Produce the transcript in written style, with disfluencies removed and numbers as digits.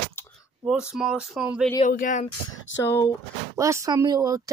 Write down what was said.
World's smallest phone video again. So last time we looked